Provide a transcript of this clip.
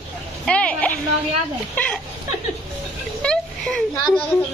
ए। याद है।